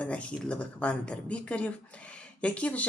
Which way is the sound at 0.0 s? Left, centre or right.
Left.